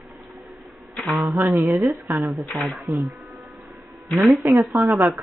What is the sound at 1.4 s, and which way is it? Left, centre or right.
Speech, right.